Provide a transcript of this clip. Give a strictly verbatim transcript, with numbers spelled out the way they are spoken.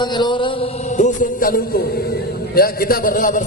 Elorang, Dusun Kaluku. Ya, kita berdoa bersama.